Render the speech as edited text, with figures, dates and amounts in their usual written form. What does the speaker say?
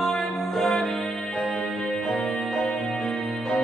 I'm ready.